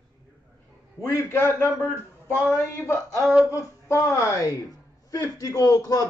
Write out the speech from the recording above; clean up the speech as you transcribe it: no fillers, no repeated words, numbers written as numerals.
We've got numbered 5 of 5. 50 Goal Club.